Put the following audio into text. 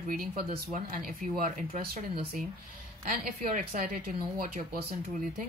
Reading for this one, and if you are interested in the same, and if you are excited to know what your person truly thinks.